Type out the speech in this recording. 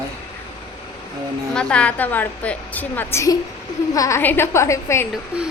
మా తాత పడిపోయి, మా ఆయన పడిపోయిండు.